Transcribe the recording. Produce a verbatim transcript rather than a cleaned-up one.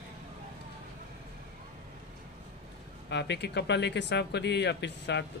आप एक एक कपड़ा लेके साफ़ करिए या फिर साथ।